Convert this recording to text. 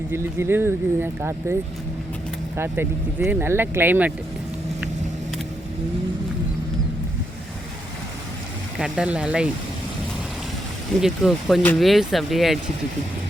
ஜில்லு ஜில்லுன்னு இருக்குதுங்க. காற்று அடிக்குது. நல்ல கிளைமேட்டு. கடல் அலை. இங்கே கொஞ்சம் வேவ்ஸ் அப்படியே அடிச்சிட்டு இருக்குது.